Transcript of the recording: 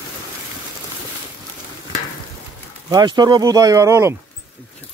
Kaç torba buğday var oğlum?